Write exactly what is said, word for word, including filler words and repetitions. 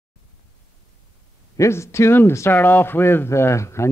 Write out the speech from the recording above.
Here's a tune to start off with. Uh, I